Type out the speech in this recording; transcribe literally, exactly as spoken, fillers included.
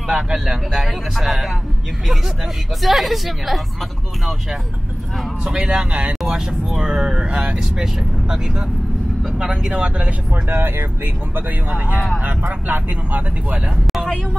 Bakal lang dahil nga sa yung bilis ng ikot ng So, ano siya niya, ma- matutunaw siya. So kailangan gawa siya for uh, special, tawag dito, parang ginawa talaga siya for the airplane. Kumbaga yung ano niya, ah, parang platinum ata, di ko alam. Saka yung.